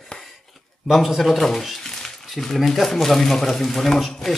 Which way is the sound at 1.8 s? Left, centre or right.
Centre.